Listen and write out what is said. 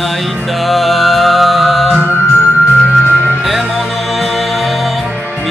いた。獲物。